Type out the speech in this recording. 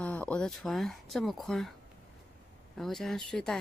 我的床这么宽，然后加上睡袋。